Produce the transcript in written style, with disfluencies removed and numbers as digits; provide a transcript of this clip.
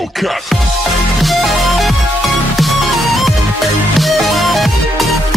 Cut.